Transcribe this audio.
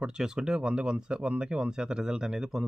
చేసుకుంటే 100కి 100% రిజల్ట్ అనేది పొందుతారు.